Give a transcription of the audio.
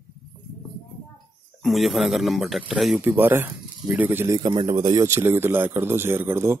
Muzaffarnagar number tractor है, UP 12। Video के चलिए कमेंट में बताइए, अच्छी लगी तो लाइक कर दो, शेयर कर दो।